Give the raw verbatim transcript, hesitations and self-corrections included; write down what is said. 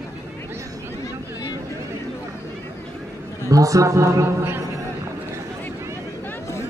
मौसम।